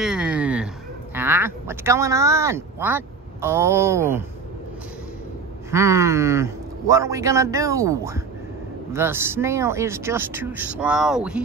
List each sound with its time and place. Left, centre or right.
0.0 s a sound: centre
1.1 s speech: centre
5.7 s speech: centre